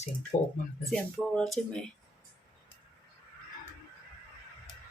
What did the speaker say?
เสียงโพกมากเลย เสียงโพกแล้วใช่ไหม